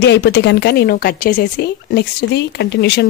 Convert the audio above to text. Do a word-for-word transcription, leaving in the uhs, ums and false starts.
ఇది అయిపోతే కనుక నేను కట్ చేసేసి నెక్స్ట్ది కంటిన్యూషన్.